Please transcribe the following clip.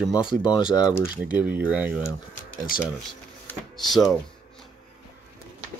Your monthly bonus average, and they give you your annual incentives. So